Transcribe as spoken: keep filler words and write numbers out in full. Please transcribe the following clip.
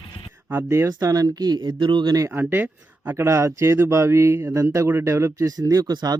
ఆ దేవస్థానానికి ఎదురుగానే, అంటే అక్కడ చేదు బావి అదంతా కూడా డెవలప్ చేసింది ఒక సాధు.